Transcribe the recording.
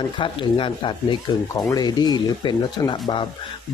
Cut หรืองานตัดในกึ่งของ lady หรือเป็นลักษณะบา